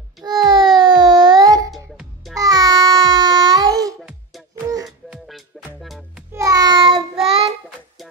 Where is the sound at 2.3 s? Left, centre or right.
Right.